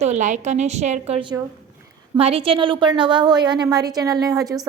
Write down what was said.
તો લાઈક અને શેર કરજો. મારી ચેનલ ઉપર નવા હોય અને મારી ચેનલને હજુ